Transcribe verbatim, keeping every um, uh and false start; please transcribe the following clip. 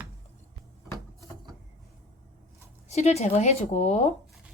씨를 제거해주고.